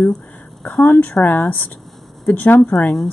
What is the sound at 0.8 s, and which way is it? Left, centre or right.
Speech, left.